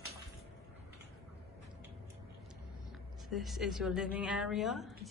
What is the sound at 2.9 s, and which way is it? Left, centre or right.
Speech, centre.